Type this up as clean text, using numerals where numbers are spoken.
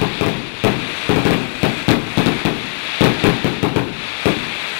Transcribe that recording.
(no speech)